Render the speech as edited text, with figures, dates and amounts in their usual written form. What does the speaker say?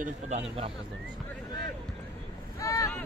Jednym podaniem bramkę zdobyć.